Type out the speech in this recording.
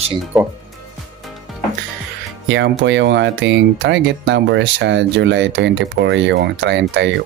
5. Yan po yung ating target number sa July 24, yung 31.